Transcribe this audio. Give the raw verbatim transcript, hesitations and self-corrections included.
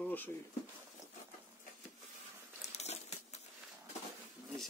Хороший.